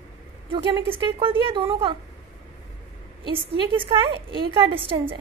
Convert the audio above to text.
जो कि हमें किसके इक्वल दिया है, दोनों का। इस ये किसका है, ए का डिस्टेंस है।